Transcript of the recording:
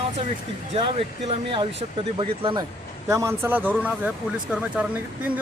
नावाचा व्यक्ती, ज्या व्यक्तीला मी आयुष्यात कधी बघितलं नाही, त्या माणसाला धरून आज ह्या पोलीस कर्मचाऱ्यांनी 3 दिवस.